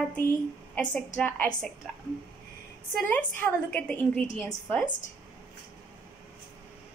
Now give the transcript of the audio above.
Etc. etc. So let's have a look at the ingredients first.